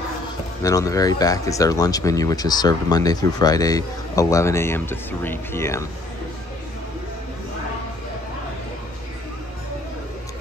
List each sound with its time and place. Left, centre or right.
0.6 s speech: centre